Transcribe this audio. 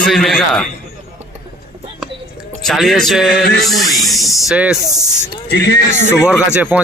মেঘা চালিয়েছে, শেষ শুভর কাছে।